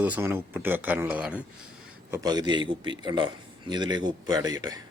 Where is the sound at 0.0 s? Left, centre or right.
Centre.